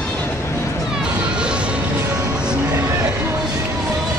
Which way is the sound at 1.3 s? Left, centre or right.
Centre.